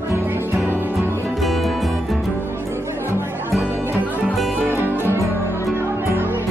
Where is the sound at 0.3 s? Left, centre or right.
Right.